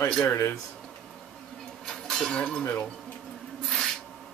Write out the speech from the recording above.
Right there it is. Sitting right in the middle.